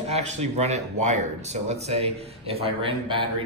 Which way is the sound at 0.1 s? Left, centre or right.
Right.